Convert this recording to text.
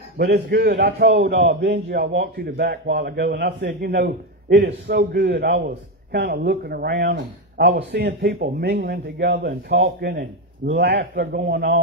But it's good. I told Benji, I walked to the back a while ago, and I said, you know, it is so good. I was kind of looking around, and I was seeing people mingling together and talking and laughter going on.